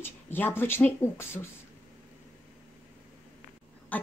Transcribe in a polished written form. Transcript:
Яблочный уксус.